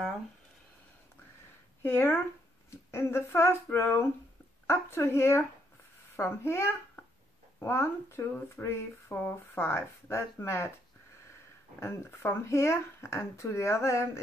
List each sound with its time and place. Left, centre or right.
1.8 s speech: left
11.8 s speech: left